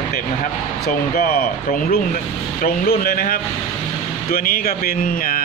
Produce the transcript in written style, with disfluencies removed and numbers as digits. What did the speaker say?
เต็ปนะครับ ทรงก็ตรงรุ่นเลยนะครับ ตัวนี้ก็เป็น